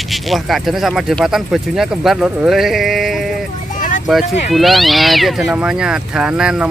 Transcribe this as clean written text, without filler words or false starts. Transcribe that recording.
Wah, Kak Dana sama Devatan bajunya kembar lur. Weh. Baju bola, nah, ini ada namanya Danen.